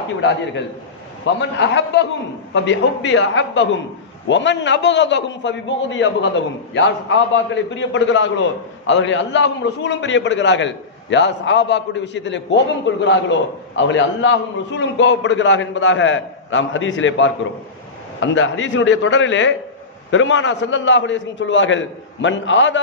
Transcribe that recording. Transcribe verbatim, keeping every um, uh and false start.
விடாதீர்கள். ஃபமன் அஹப்பஹும் ஃபபிஹுப்பி அஹப்பஹும் வமன் அபகதஹும் ஃபபிபுக்தி அபகதஹும். யார் சஹாபாக்களை பிரியப்படுகிறார்களோ அவர்களை அல்லாஹ்வும் ரசூலும் பிரியப்படுகிறார்கள். யார் சஹாபாக்களுடைய விஷயத்திலே கோபம் கொள்கிறார்களோ அவர்களை அல்லாஹ்வும் ரசூலும் கோபப்படுகிறார்கள் என்பதாக நாம் ஹதீஸிலே பார்க்கிறோம். அந்த ஹதீஸினுடைய தொடரிலே பெருமானா ஸல்லல்லாஹு அலைஹி வஸல்லம் சொல்வார்கள், மன் ஆதா.